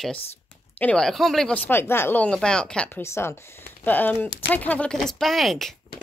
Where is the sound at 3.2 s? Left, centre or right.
Left.